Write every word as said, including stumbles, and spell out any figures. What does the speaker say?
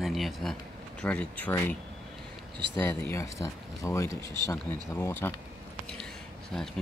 Then you have the dreaded tree just there that you have to avoid, which is sunken into the water. So it's been